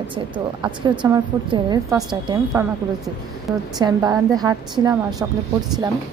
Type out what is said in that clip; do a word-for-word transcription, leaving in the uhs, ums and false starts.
তো আজকে হচ্ছে আমার ফোর্থ ইয়ারের first item pharmacology. হচ্ছে আমি বারান্দায় হাঁটছিলাম আর সকালে পড়ছিলাম।